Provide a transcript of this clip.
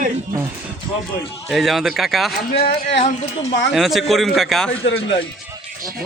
এই যে আমাদের কাকা, এই হচ্ছে করিম কাকা।